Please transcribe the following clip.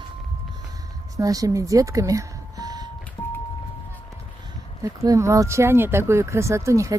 С нашими детками. Такое молчание, такую красоту не хотим.